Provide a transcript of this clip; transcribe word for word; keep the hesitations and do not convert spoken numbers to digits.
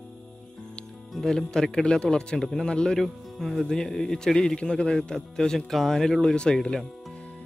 എന്തായാലും തരക്കേടില്ലാത്ത വളർച്ചയുണ്ട്. പിന്നെ നല്ലൊരു ഇത് ഈ ചെടി ഇരിക്കുന്നതൊക്കെ അത്യാവശ്യം കാനലുള്ളൊരു സൈഡിലാണ്.